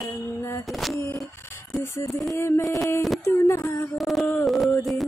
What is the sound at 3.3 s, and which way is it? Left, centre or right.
Female singing, left.